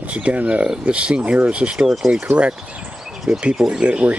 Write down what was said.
Once again, this scene here is historically correct. The people that were